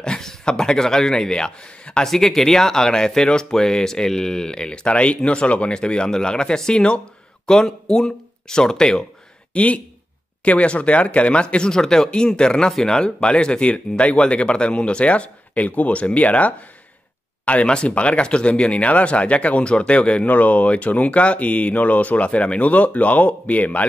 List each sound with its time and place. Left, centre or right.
0.0 s speech: centre
2.0 s speech: centre
9.5 s speech: left